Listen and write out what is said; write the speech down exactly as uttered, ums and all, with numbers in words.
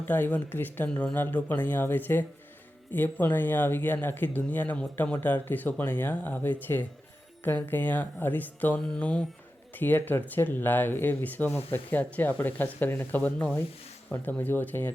મોટા even Cristiano Ronaldo પણ અહીંયા આવે છે, એ પણ અહીંયા આવી ગયા અને આખી દુનિયાના મોટા મોટા આર્ટિસ્ટો પણ અહીંયા આવે છે, કારણ કે અહીંયા અરિસ્તોનનું થિયેટર છે લાઈવ, એ વિશ્વમાં પ્રખ્યાત છે. આપણે ખાસ કરીને ખબર ન હોય, પણ તમે જુઓ છો અહીંયા.